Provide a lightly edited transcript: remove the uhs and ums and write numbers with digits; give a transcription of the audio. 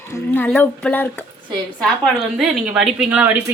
நல்லா உப்பெல்லாம் இருக்கு. சரி, சாப்பாடு வந்து நீங்கள் வடிப்பீங்களா?